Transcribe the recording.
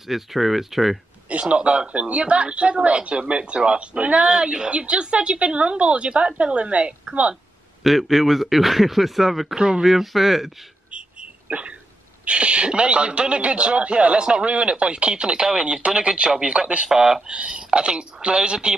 It's true. It's true. It's not that. You're backpedaling. To admit to us. No, you've just said you've been rumbled. You're backpedaling, mate. Come on. It was Abercrombie and Fitch. Mate, you've done a good job here. Let's not ruin it by keeping it going. You've done a good job. You've got this far. I think loads of people.